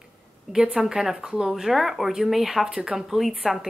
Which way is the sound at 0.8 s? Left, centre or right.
Centre.